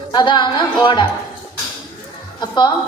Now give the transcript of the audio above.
അതാണ് ഓട. അപ്പോൾ.